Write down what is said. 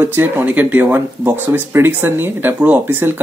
হচ্ছে টনিকের day one box office prediction নিয়ে। এটা পুরো অফিসিয়াল।